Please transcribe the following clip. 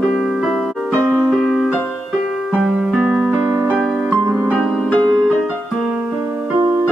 (no speech)